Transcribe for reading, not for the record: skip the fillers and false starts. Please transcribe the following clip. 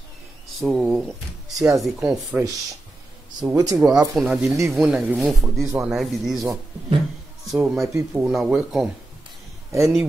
So see as they come fresh. So wetin go happen na the leaf wey I remove for this one, na be this one. So my people, una welcome. Any.